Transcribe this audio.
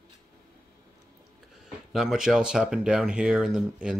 Not much else happened down here in